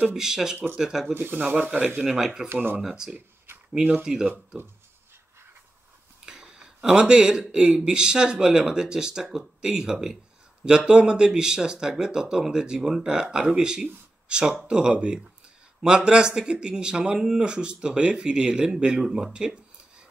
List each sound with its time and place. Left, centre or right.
0.1 s speech: centre
1.1 s speech: right
1.4 s speech: right
2.0 s speech: centre
2.5 s speech: right
2.8 s speech: centre
3.5 s a sound: right
4.0 s speech: centre
6.2 s speech: centre